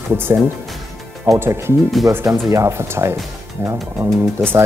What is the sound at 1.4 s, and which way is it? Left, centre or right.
Speech, right.